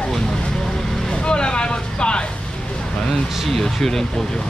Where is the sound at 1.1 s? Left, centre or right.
Left.